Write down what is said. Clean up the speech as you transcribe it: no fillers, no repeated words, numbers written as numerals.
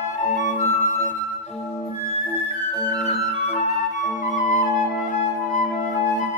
(no speech)